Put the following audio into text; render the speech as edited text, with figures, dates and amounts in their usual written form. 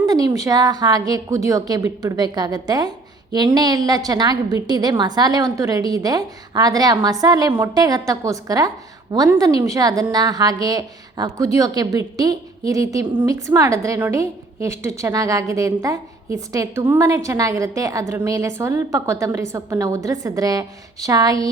ಒಂದು ನಿಮಿಷ ಹಾಗೆ ಕುದಿಯೋಕೆ ಬಿಟ್ಬಿಡಬೇಕಾಗತ್ತೆ. ಎಣ್ಣೆ ಎಲ್ಲ ಚೆನ್ನಾಗಿ ಬಿಟ್ಟಿದೆ, ಮಸಾಲೆ ಅಂತೂ ರೆಡಿ ಇದೆ. ಆದರೆ ಆ ಮಸಾಲೆ ಮೊಟ್ಟೆಗೆ ಹತ್ತಕ್ಕೋಸ್ಕರ ಒಂದು ನಿಮಿಷ ಅದನ್ನು ಹಾಗೆ ಕುದಿಯೋಕೆ ಬಿಟ್ಟು ಈ ರೀತಿ ಮಿಕ್ಸ್ ಮಾಡಿದ್ರೆ ನೋಡಿ ಎಷ್ಟು ಚೆನ್ನಾಗಾಗಿದೆ ಅಂತ. ಇಷ್ಟೇ, ತುಂಬಾ ಚೆನ್ನಾಗಿರುತ್ತೆ. ಅದ್ರ ಮೇಲೆ ಸ್ವಲ್ಪ ಕೊತ್ತಂಬರಿ ಸೊಪ್ಪನ್ನು ಉದುರಿಸಿದ್ರೆ ಶಾಯಿ.